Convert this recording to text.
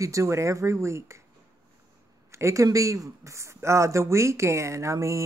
You do it every week. It can be the weekend.